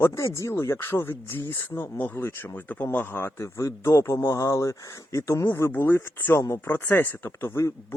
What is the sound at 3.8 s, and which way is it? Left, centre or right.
Speech, left.